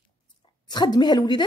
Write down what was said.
تخدميها الوليدات.